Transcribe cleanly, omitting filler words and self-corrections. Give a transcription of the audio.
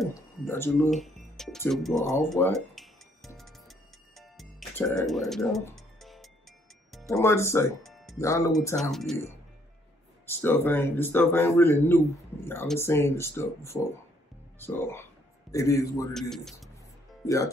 You got your little typical Off-White tag right there. Ain't much to say. Y'all know what time it is. This stuff ain't really new. Y'all have seen this stuff before. So it is what it is. Yeah.